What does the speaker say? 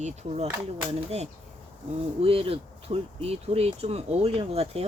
이 돌로 하려고 하는데 의외로 이 돌이 좀 어울리는 것 같아요.